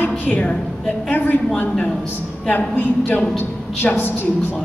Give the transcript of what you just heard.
I care that everyone knows that we don't just do clothes.